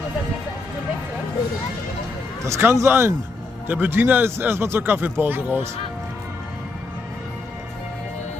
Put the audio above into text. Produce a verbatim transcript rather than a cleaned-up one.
Das kann sein. Der Bediener ist erstmal zur Kaffeepause raus.